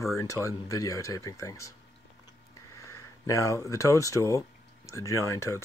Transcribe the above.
Until I'm videotaping things. Now, the toadstool, the giant toadstool,